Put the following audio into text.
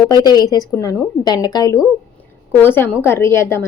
పోపు అయితే వేసేసుకున్నాను. బెండకాయలు కోసాము కర్రీ చేద్దామని.